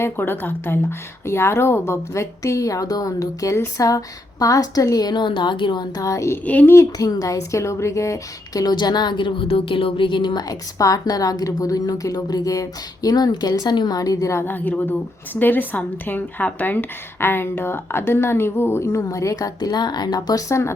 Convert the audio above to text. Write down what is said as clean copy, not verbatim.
ಕೊಡೋಕ್ಕಾಗ್ತಾಯಿಲ್ಲ. ಯಾರೋ ಒಬ್ಬ ವ್ಯಕ್ತಿ, ಯಾವುದೋ ಒಂದು ಕೆಲಸ, ಪಾಸ್ಟಲ್ಲಿ ಏನೋ ಒಂದು ಆಗಿರುವಂತಹ ಎನಿಥಿಂಗ್ ಗೈಸ್. ಕೆಲವೊಬ್ಬರಿಗೆ ಕೆಲವು ಜನ ಆಗಿರ್ಬೋದು, ಕೆಲವೊಬ್ಬರಿಗೆ ನಿಮ್ಮ ಎಕ್ಸ್ ಪಾರ್ಟ್ನರ್ ಆಗಿರ್ಬೋದು, ಇನ್ನು ಕೆಲವೊಬ್ಬರಿಗೆ ಏನೋ ಒಂದು ಕೆಲಸ ನೀವು ಮಾಡಿದ್ದೀರಾ ಅದಾಗಿರ್ಬೋದು. There is something happened and ಅದನ್ನು ನೀವು ಇನ್ನೂ ಮರೆಯೋಕ್ಕಾಗ್ತಿಲ್ಲ. ಆ್ಯಂಡ್ ಆ ಪರ್ಸನ್.